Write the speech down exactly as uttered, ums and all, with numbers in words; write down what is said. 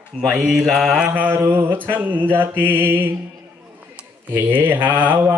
महिलाहरू छन् जति, हे हावा।